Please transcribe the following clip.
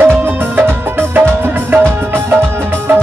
(no speech)